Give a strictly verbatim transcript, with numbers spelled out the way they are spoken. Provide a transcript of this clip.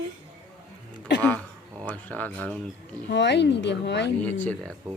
বাহ, অসাধারণ, কি হয়নি রে, সুন্দর হয়নি। বানিয়েছে দেখো।